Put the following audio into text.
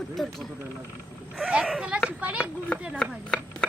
উত্তর কি? এক থালা সুপারি গুনতে না পারি।